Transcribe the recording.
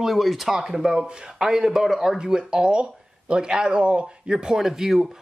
What you're talking about. I ain't about to argue at all, like at all, your point of view.